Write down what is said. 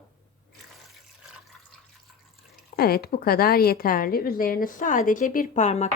Evet, bu kadar yeterli. Üzerine sadece bir parmak